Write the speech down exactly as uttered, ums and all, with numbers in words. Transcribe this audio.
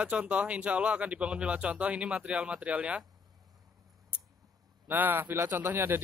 Contoh, insya Allah akan dibangun villa contoh. Ini material-materialnya. Nah, villa contohnya ada di